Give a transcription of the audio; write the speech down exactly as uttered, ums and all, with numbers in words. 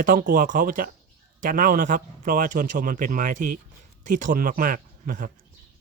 ไม่ต้องกลัวเขาจะจะเน่านะครับ เพราะว่าชวนชมมันเป็นไม้ที่ที่ทนมากๆนะครับ